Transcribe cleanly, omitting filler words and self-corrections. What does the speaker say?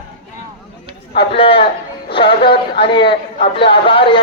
आपले स्वागत आणि आपले आभार. या.